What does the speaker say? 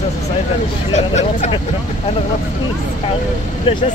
صعيب هذا الشيء، أنا غلطت في الساعة. لا.